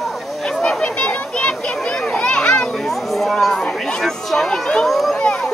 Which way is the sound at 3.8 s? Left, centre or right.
Centre.